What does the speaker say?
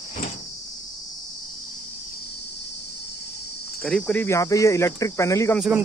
करीब करीब यहाँ पे ये इलेक्ट्रिक पैनल ही कम से कम।